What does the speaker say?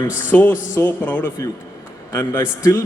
I'm so, so proud of you and I still.